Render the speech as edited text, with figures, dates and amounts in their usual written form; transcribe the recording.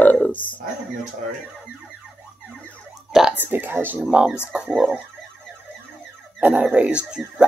I have an Atari. That's because your mom's cool. And I raised you right.